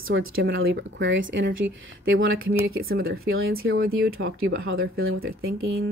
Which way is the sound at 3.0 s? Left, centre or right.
Right.